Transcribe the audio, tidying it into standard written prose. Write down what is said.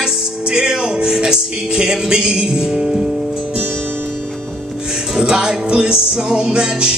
Still as he can be, lifeless on that.